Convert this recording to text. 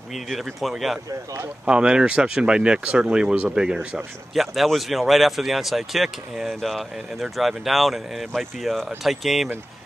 We needed every point we got. That interception by Nick certainly was a big interception. Yeah, that was right after the onside kick, and they're driving down, and it might be a tight game, and.